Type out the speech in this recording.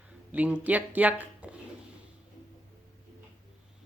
ลิงเจี๊ยกเจี๊ยก